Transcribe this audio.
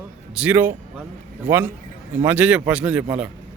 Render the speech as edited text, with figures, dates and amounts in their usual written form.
01. మంచిగా చెప్పు, ఫస్ట్ నుంచి చెప్పు మళ్ళా.